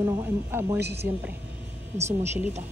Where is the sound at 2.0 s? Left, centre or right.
Centre.